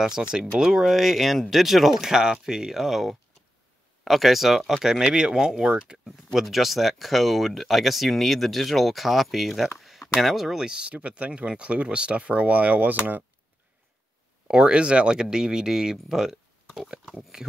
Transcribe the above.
So let's see, Blu-ray and digital copy. Oh. Okay, so, okay, maybe it won't work with just that code. I guess you need the digital copy. That, man, that was a really stupid thing to include with stuff for a while, wasn't it? Or is that like a DVD, but who